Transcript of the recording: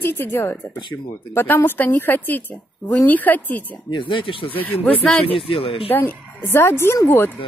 Хотите делать это? Почему это не Потому что не хотите. Вы не хотите. Не, знаете что, за один год Вы знаете, ничего не сделаешь. Да, за один год? Да.